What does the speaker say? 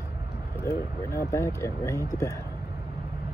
But we're now back and ready to battle.